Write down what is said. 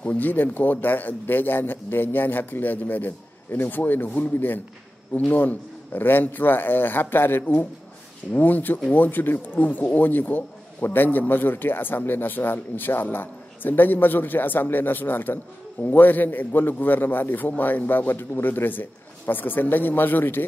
Ko jiiɗen ko deƴani, deñani hakkillaji meɗen. Enen fof ene hulɓini en. Ɗum noon rentro e habtade ɗum, woncude ɗum ko ooñi ko, ko dañde majorité Assemblée nationale, inchallah. So en dañi majorité Assemblée nationale tan, ko goyeten e golle gouvernement ɗe fof ma en mbaw wadde ɗum redressé. Par ce que sen dañi majorité.